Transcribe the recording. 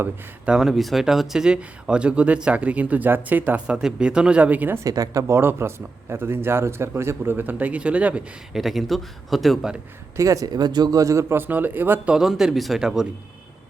তার মানে বিষয়টা হচ্ছে যে অযোগ্যদের চাকরি কিন্তু যাচ্ছেই, তার সাথে বেতনও যাবে কিনা সেটা একটা বড় প্রশ্ন। এতদিন যা রোজগার করেছে পুরো বেতনটাই কি চলে যাবে? এটা কিন্তু হতেও পারে। ঠিক আছে, এবার যোগ্য অযোগ্যের প্রশ্ন হলো। এবার তদন্তের বিষয়টা বলি।